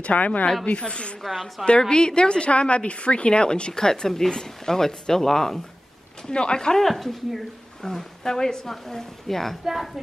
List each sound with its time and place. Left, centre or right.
0.0 s a woman's voice: left
0.7 s speech: left
1.2 s speech: centre
1.8 s speech: left
3.7 s a woman's voice: left
6.3 s a woman's voice: left
6.8 s speech: centre
7.8 s a woman's voice: centre
9.7 s a woman's voice: centre